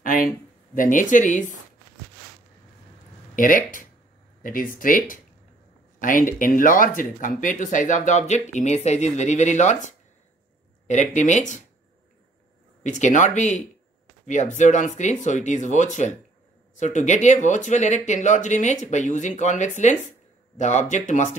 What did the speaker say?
And the nature is erect, that is straight, and enlarged compared to size of the object. Image size is very, very large. Erect image, which cannot be observed on screen, so it is virtual. So to get a virtual erect enlarged image by using convex lens, the object must